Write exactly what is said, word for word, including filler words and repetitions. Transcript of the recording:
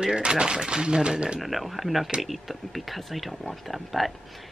And I was like, no, no, no, no, no, I'm not gonna eat them because I don't want them. But